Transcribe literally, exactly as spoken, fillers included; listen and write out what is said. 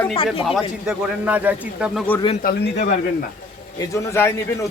নিবেন, ভাবা চিন্তা করেন না, যাই চিন্তা ভাবনা করবেন তাহলে নিতে পারবেন না। এর জন্য যাই নেবেন।